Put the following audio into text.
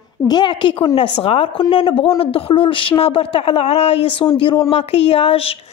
كاع كي كنا صغار كنا نبغوا ندخلوا للشنابر تاع العرايس ونديروا الماكياج.